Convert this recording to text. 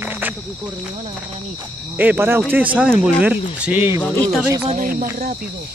Más lento que corren, me van a agarrar a mí. Pará, ¿ustedes saben volver? Sí, boludo. Esta vez van a ir más rápido.